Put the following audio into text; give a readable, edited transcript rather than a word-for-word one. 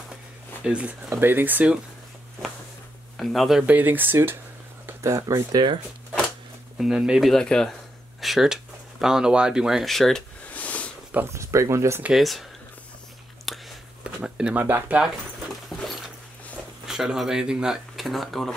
Is a bathing suit. Another bathing suit. Put that right there. And then maybe like a shirt. I don't know why I'd be wearing a shirt, but I'll just bring one just in case. Put it in my backpack. Make sure I don't have anything that cannot go in a